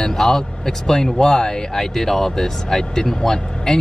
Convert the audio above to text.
And I'll explain why I did all of this. I didn't want